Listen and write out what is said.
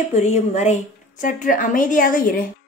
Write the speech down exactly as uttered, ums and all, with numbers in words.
புரியும் வரை சற்று அமைதியாக இரு.